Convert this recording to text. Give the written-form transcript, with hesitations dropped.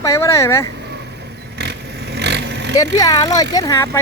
ไปว่าได้ไหม NPR 175ไป